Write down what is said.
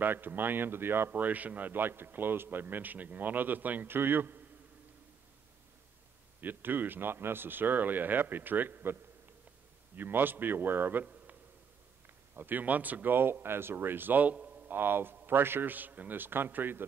Back to my end of the operation, I'd like to close by mentioning one other thing to you. It, too, is not necessarily a happy trick, but you must be aware of it. A few months ago, as a result of pressures in this country, the